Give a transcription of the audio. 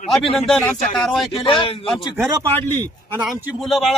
अभिनंदन. आमच्या कारवाई केल्या, आमची घरं पाडली आणि आमची मुलं बाळा.